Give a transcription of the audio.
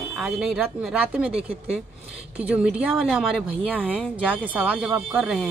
आज नहीं, रात में देखे थे कि जो मीडिया वाले हमारे भैया हैं जाके सवाल जवाब कर रहे हैं।